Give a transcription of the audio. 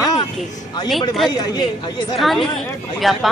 के नेतृत्व में स्थानीय व्यापार।